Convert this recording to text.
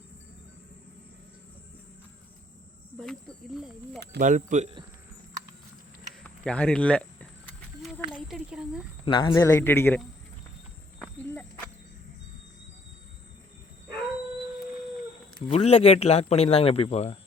Bulb இல்லை இல்லை. Bulb யாரும் இல்லை. ஐயோ, லைட் அடிக்கிறாங்க. நான் தான் லைட் அடிக்கிறேன். இல்லை. உள்ள கேட் லாக் பண்ணியிருந்தாங்க, எப்படி போவ?